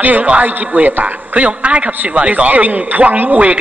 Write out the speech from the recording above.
用埃及話答，佢用埃及說話嚟講，用傳話。